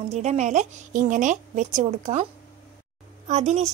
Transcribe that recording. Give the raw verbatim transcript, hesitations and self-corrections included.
ചമ്മന്തിയുടെ മേലെ ഇങ്ങനെ വെച്ച് കൊടുക്കാം. അതിന്.